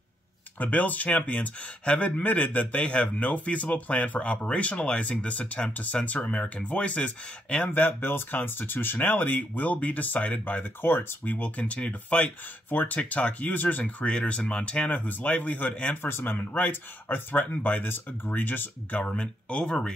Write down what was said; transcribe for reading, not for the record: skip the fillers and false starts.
The bill's champions have admitted that they have no feasible plan for operationalizing this attempt to censor American voices and that bill's constitutionality will be decided by the courts. We will continue to fight for TikTok users and creators in Montana whose livelihood and First Amendment rights are threatened by this egregious government overreach.